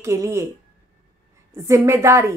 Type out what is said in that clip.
के लिए जिम्मेदारी।